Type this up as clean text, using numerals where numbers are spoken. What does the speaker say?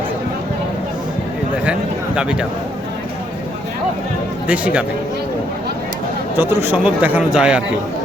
এই দেখেন গাভীটা, দেশি গাভী, যতটুকু সম্ভব দেখানো যায় আর কি।